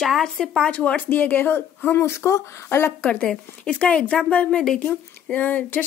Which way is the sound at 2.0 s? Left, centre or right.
Left.